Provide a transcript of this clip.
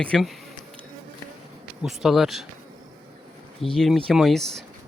Aleyküm. Ustalar, 22 Mayıs.